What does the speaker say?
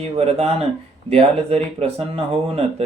वरदान द्याल जरी प्रसन्न होऊन.